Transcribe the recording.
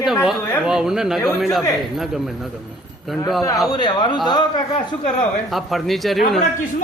તો વહુને ન ગમે લા ભાઈ, ન ગમે, ન ગમે. ઘંટો આવું રહેવાનું તો કાકા, શું કરો હવે? આ ફર્નિચર રહ્યું ને. આપણા કિસ્મત.